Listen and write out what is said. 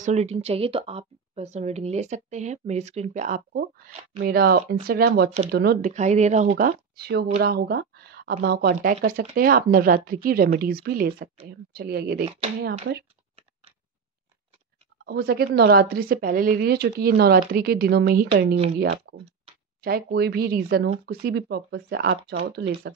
Personal reading चाहिए तो आप पर्सनल रीडिंग ले सकते हैं। मेरी स्क्रीन पे आपको मेरा इंस्टाग्राम, व्हाट्सएप दोनों दिखाई दे रहा होगा, शो हो रहा होगा, आप वहाँ कांटेक्ट कर सकते हैं। आप नवरात्रि की रेमेडीज़ भी ले सकते हैं। चलिए आइए देखते हैं। यहाँ पर हो सके तो नवरात्रि से पहले ले लीजिए, क्योंकि ये नवरात्रि के दिनों में ही करनी होगी आपको, चाहे कोई भी रीज़न हो, किसी भी पर्पज़ से आप चाहो तो ले सकते।